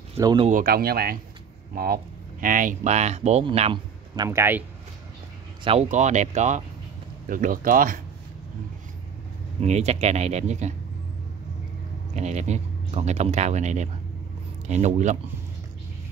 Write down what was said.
Lu nu gò công nha bạn. 1 2 3 4 5, 5 cây. Xấu có, đẹp có, được được có. Nghĩ chắc cây này đẹp nhất nè. Cây này đẹp nhất. Còn cái tông cao cây này đẹp. Cây nuôi lắm.